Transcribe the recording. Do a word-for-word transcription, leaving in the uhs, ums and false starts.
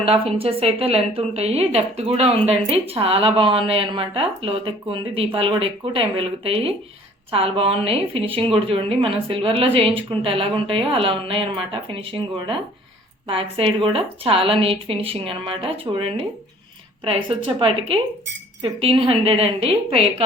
And half inches అయితే length ఉంటాయి. Depth కూడా ఉందండి. చాలా బాగున్నాయి అనమాట. లోతు ఎక్కువ ఉంది. దీపాలు కూడా ఎక్కువ టైం వెలుగుతాయి. చాలా బాగున్నాయి. ఫినిషింగ్ కూడా చూడండి, మనం సిల్వర్లో చేయించుకుంటే ఎలాగుంటాయో అలా ఉన్నాయి అనమాట ఫినిషింగ్ కూడా. బ్యాక్ సైడ్ కూడా చాలా నీట్ ఫినిషింగ్ అనమాట. చూడండి, ప్రైస్ వచ్చేపాటికి ఫిఫ్టీన్ హండ్రెడ్ అండి. పేర్.